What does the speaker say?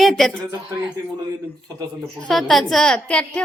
येतात. दुसऱ्या दप्तर येते म्हणून स्वतःच लपून. स्वतःच त्यात ठेव.